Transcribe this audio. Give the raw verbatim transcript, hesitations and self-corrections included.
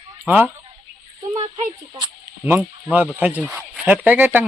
हा. तुम्हाला खायची का? मग मला खायची. ह्यात काय काय टाक.